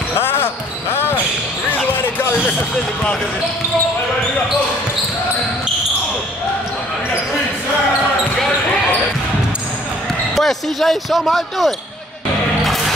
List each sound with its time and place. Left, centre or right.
0.2 s basketball bounce: left
2.0 s music: left
2.7 s speech: centre
10.3 s speech: centre
12.6 s music: centre